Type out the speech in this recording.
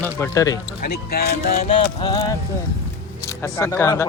Butter आहे. आणि कांदा ना भात. असा कांदा.